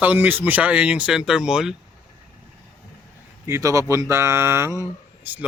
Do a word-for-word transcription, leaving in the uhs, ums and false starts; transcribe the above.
Town mismo siya, ayan yung Center Mall. Dito papuntang.